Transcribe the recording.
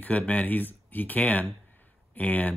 Could, man, he can. And